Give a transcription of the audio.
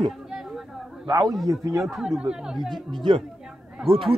Ba wä yiëë piny ɛ tuut bi jiɛ. Go̱o̱r tuut.